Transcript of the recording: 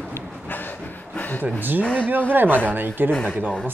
10秒ぐらいまではねいけるんだけど、もう。